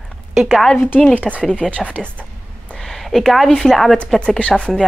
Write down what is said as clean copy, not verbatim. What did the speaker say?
Egal wie dienlich das für die Wirtschaft ist. Egal wie viele Arbeitsplätze geschaffen werden.